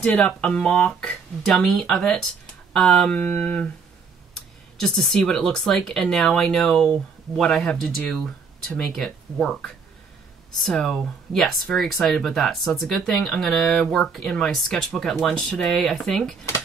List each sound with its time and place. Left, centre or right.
0.0 s speech: centre
1.5 s speech: centre
3.2 s speech: left
4.7 s speech: centre